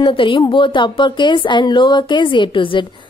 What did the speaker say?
தெரியும், both upper case and lower case A to Z.